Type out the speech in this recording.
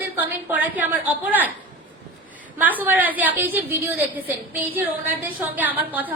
Comment পড়া কি আমার অপরাধ? মাসুমা রাজি, পেজের ভিডিও দেখতেছেন, পেজের ওনারদের সঙ্গে আমার কথা।